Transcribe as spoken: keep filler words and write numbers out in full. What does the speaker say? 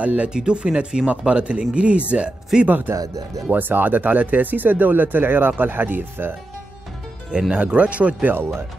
التي دفنت في مقبرة الإنجليز في بغداد وساعدت على تأسيس دولة العراق الحديث. إنها غيرترود بيل.